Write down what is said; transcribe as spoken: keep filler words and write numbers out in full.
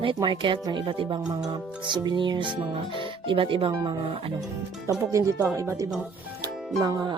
Night market ng iba't ibang mga souvenirs, mga iba't ibang mga ano. Tampok din dito ang iba't ibang mga.